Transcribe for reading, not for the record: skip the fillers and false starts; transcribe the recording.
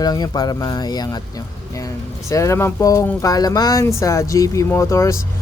Lang yun para maiangat nyo. Yan. Isa na naman pong kaalaman sa JP Motors.